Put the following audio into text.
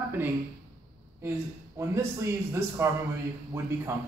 Happening is when this leaves, this carbon would become